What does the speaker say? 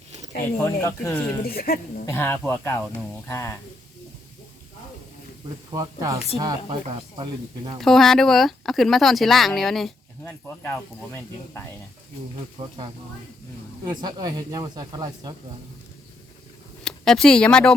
เหตุผลก็คือ ไปหาผัวเก่าหนูค่ะ บริพวกกล่าวข้าไปแบบปลินพี่น้อง โทรหาด้วยเวอเอาขึ้นมาถอนสิล่างเนี่ยวนี่ เฮือนผัวเก่ากูบ่แม่นจึงไปนะ เฮ็ดพวกกล่าว อืม เออซักเอ้ยเฮ็ดหยังมาใส่เขาไล่ซักเหรอ FC อย่ามาดม